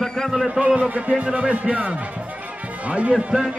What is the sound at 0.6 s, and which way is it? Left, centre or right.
Speech, right.